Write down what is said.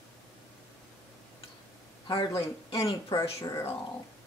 Hardly any pressure at all.